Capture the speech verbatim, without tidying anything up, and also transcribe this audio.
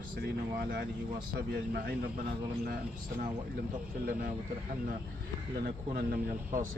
المرسلين وعلى آله وأصحابه أجمعين. ربنا ظلمنا أنفسنا وإن لم تغفر لنا وترحمنا لنكونن من الخاسرين.